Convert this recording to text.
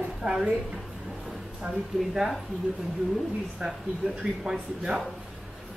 Tarik tali keledar tiga penjuru. This is the tiga 3 point seat belt.